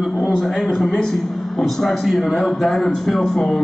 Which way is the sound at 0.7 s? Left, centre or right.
Centre.